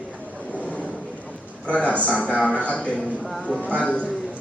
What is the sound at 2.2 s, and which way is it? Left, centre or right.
A woman's voice, left.